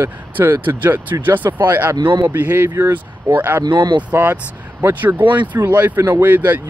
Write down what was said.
to justify abnormal behaviors or abnormal thoughts, but you're going through life in a way that